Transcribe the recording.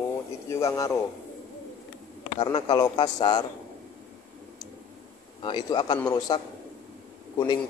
Itu juga ngaruh. Karena kalau kasar, itu akan merusak kuning.